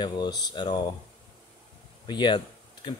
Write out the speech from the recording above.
Yevelos at all. But yeah,